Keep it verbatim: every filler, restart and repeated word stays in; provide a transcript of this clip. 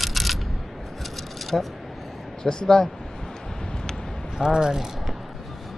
Yep, just the time. Alrighty.